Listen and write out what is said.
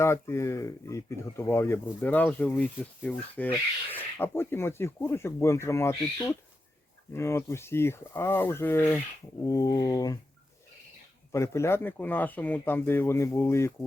І підготував я брудера, вже вичистив все. А потім оцих курочок будемо тримати тут, от усіх, а вже у перепелятнику нашому, там, де вони були.